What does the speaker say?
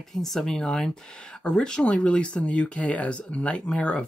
1979, originally released in the UK as Nightmare of